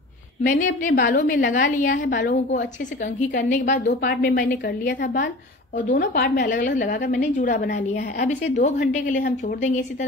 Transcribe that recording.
मैंने अपने बालों में लगा लिया है। बालों को अच्छे से कंघी करने के बाद दो पार्ट में मैंने कर लिया था बाल और दोनों पार्ट में अलग अलग लगाकर मैंने जूड़ा बना लिया है। अब इसे 2 घंटे के लिए हम छोड़ देंगे इसी तरह।